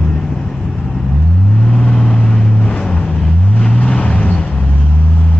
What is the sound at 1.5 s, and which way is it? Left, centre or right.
Vehicle, centre.